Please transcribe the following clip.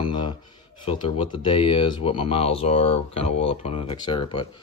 On the filter, what the day is, what my miles are, what kind of oil I put in it, etc. But